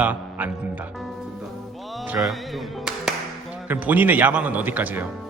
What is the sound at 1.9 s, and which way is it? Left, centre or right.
Music, centre.